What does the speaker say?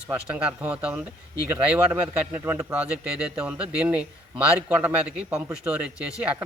స్పష్టంగా అర్థమవుతా ఉంది. ఈ రైవాడ మీద కట్టినటువంటి ప్రాజెక్ట్ ఏదైతే ఉందో దీన్ని మారికొండ మీదకి పంపు స్టోరేజ్ చేసి అక్కడ.